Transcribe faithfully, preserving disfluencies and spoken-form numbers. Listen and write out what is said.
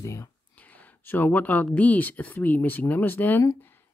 There. So what are these three missing numbers then?